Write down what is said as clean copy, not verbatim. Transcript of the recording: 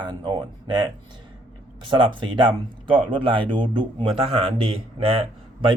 ลอ่อนนะ สลับสีดำก็ลวดลายดูเหมือนทหารดีนะใบ